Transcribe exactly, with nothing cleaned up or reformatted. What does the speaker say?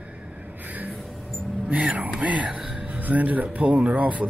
Man, oh man. I ended up pulling it off with.